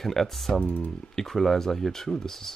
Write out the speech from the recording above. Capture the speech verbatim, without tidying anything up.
Can add some equalizer here too. This is